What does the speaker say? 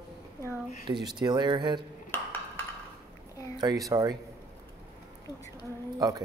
No. Did you steal an Airhead? Yeah. Are you sorry? I'm sorry. Okay.